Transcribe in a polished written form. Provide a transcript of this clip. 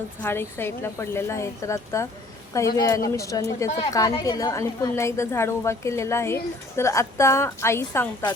झाड एक साईडला पडलेलं आहे. तर आता काही वेळाने मिस्टरांनी त्याचं काम केलं आणि पुन्हा एकदा झाड उभा केलेलं आहे. तर आत्ता आई सांगतात.